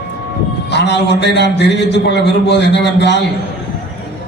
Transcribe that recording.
ஆனால் ஒன்றை நான் தெரிவித்துக் கொள்ள விரும்புவது என்னவென்றால்,